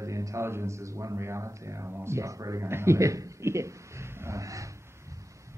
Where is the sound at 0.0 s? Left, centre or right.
Right.